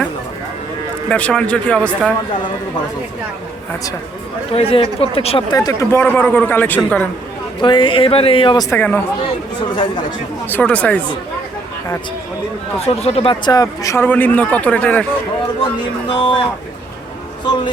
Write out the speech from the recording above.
ব্যবসা বাণিজ্যের কি অবস্থা? আচ্ছা, তো এই যে প্রত্যেক সপ্তাহে তো একটু বড় বড় গরু কালেকশন করেন, তো এবার এই অবস্থা কেন? ছোট সাইজ। আচ্ছা, তো ছোট ছোট বাচ্চা সর্বনিম্ন কত রেটের? সর্বনিম্ন 40।